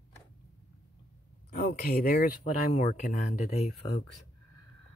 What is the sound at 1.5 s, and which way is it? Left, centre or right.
Speech, left.